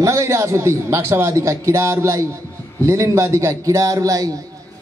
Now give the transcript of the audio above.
नगइरहेको छु ती मार्क्सवादीका किडाहरूलाई, लेनिनवादीका किडाहरूलाई।